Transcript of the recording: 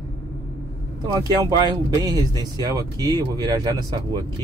Então aqui é um bairro bem residencial aqui, eu vou virar já nessa rua aqui.